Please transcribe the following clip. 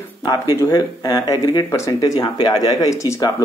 आपके जो है एग्रीगेट परसेंटेज यहाँ पे आ जाएगा। इस चीज का आप लोग।